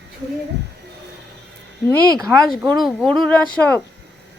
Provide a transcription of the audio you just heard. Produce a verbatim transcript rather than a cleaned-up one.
নে ঘাস গরু, গরুরা সব।